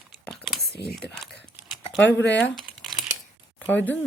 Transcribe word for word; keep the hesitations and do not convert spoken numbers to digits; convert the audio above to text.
Bak nasıl bildi bak. Koy buraya. Koydun mu?